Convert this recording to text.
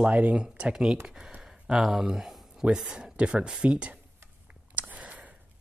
Sliding technique with different feet.